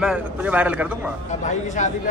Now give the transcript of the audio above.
मैं तुझे वायरल कर दूंगा। भाई की शादी।